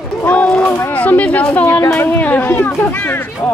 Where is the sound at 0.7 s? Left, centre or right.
Left.